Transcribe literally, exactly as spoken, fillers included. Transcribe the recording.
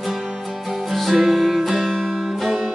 Sailing.